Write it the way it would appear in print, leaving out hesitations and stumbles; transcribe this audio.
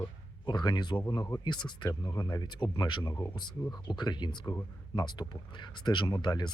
Організованого і системного, навіть обмеженого у силах українського наступу. Стежимо далі.